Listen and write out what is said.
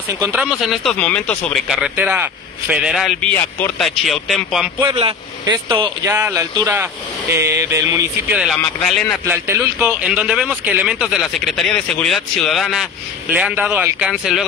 Nos encontramos en estos momentos sobre carretera federal vía corta Chiautempan, Puebla. Esto ya a la altura del municipio de la Magdalena Tlaltelulco, en donde vemos que elementos de la Secretaría de Seguridad Ciudadana le han dado alcance luego.